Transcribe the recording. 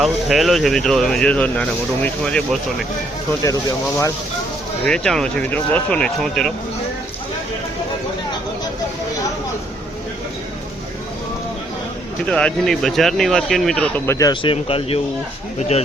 ભાવ થયેલો છે મિત્રો. તમે જોશો, નાના મોટું મિક્સમાં છે. 276 રૂપિયામાં માલ વેચાણો છે મિત્રો, 276. મિત્રો, આજની બજારની વાત કરીએ મિત્રો, તો બજાર સેમ કાલ જેવું બજાર.